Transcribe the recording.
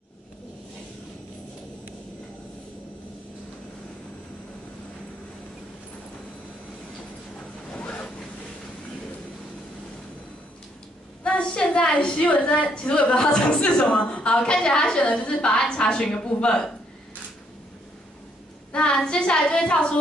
那现在希文在，其实我也不知道他从事什么。好，看起来他选的就是法案查询的部分。那接下来就会跳出。